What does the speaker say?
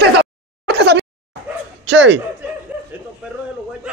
Esa mierda. Che. Estos perros se los voy a echar.